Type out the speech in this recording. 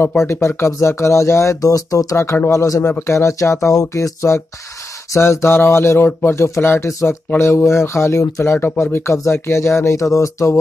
Property पर कब्जा करा जाए। दोस्तों, उत्तराखंड वालों से मैं कहना चाहता हूं कि इस वक्त सहस्त्रधारा वाले रोड पर जो फ्लैट इस वक्त पड़े हुए हैं खाली, उन फ्लैटों पर भी कब्जा किया जाए, नहीं तो दोस्तों वो।